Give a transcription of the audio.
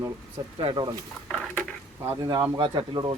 സെറ്റായിട്ട് അവിടെ നിൽക്കും. അപ്പോൾ ആദ്യം നമുക്ക് ആ ചട്ടിയിലോട്ട്.